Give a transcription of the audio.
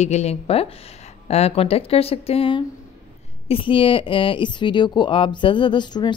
गए लिंक पर कांटेक्ट कर सकते हैं। इसलिए इस वीडियो को आप ज़्यादा से ज़्यादा स्टूडेंट्स।